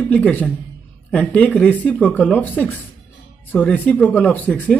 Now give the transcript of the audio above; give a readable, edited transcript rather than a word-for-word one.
Multiplication and take reciprocal of 6. So reciprocal of 6